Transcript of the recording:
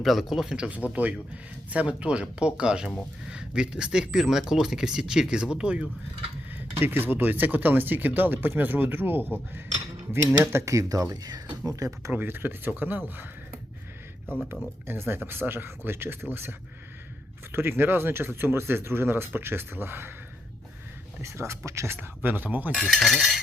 Брали колосничок з водою. Це ми теж покажемо. З тих пір мене колосники всі тільки з водою. Тільки з водою. Цей котел настільки вдалий, потім я зробив другого. Він не такий вдалий. Ну, то я попробую відкрити цього каналу. Але, напевно, я не знаю, там сажа коли чистилася. Вторік ні разу не чистила, в цьому році десь дружина раз почистила. Десь раз почистила. Видно, там огонь старий.